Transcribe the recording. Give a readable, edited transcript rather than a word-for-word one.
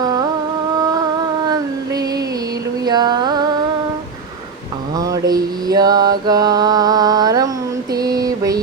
அல்லேலூயா. ஆடை ஆகாரம் தேவை.